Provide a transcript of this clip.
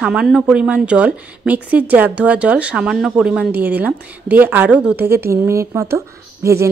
সামান্য পরিমাণ জল, মিক্সির জার ধোয়া জল সামান্য পরিমাণ দিয়ে দিলাম। দিয়ে আরও 2 থেকে 3 মিনিট মতো ভেজে।